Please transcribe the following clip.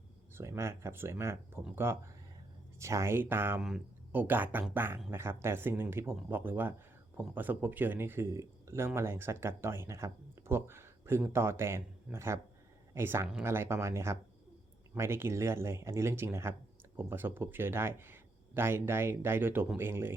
สวยมากครับสวยมากผมก็ ใช้ตามโอกาสต่างๆนะครับ แต่สิ่งหนึ่งที่ผมบอกเลยว่าผมประสบพบเจอนี่คือเรื่องแมลงสัตว์กัดต่อยนะครับ พวกผึ้งต่อแตนนะครับ ไอสังอะไรประมาณนี้ครับ ไม่ได้กินเลือดเลย อันนี้เรื่องจริงนะครับ ผมประสบพบเจอได้ ด้วยตัวผมเองเลย